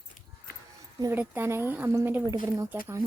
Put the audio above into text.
ഇവിടെ എത്താനായി. അമ്മമ്മേന്റെ വീട് ഇവിടെ നോക്കിയാൽ കാണും.